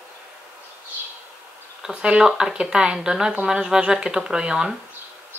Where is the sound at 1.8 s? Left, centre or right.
Centre.